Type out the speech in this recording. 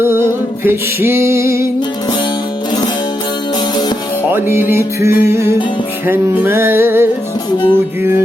Peşin, Halili tükenmez ulu.